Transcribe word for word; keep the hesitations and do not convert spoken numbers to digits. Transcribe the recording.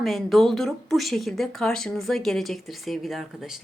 Doldurup bu şekilde karşınıza gelecektir sevgili arkadaşlar.